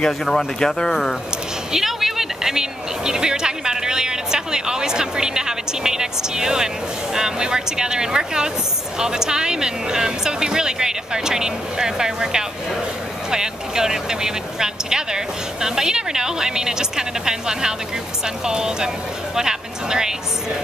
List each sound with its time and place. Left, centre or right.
0.0 s speech: centre
1.7 s speech: centre
19.3 s a sound: centre